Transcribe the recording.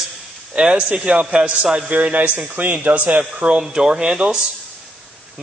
As taken down passenger side, very nice and clean. Does have chrome door handles.